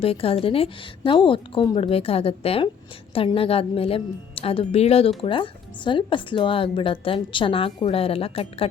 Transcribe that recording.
ಬೇಕಾದ್ರೇ ನಾವು ಒತ್ಕೊಂಡ್ಬಿಡ್ಬೇಕಾಗತ್ತೆ. ತಣ್ಣಗಾದ ಮೇಲೆ ಅದು ಬೀಳೋದು ಕೂಡ ಸ್ವಲ್ಪ ಸ್ಲೋ ಆಗಿಬಿಡುತ್ತೆ, ಚೆನ್ನಾಗಿ ಕೂಡ ಇರಲ್ಲ, ಕಟ್ ಕಟ್.